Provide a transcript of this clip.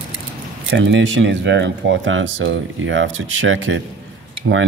Termination is very important, so you have to check it. When